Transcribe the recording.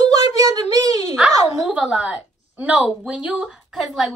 Want to be under me? I don't move a lot. No, when you, cause like.